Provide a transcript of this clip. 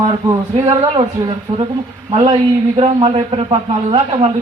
వరకు శ్రీధర్ గారు, శ్రీధర్ సూర్యకుమార్, మళ్ళీ ఈ విగ్రహం మళ్ళీ ఏప్రిల్ 14 దాకా మళ్ళీ.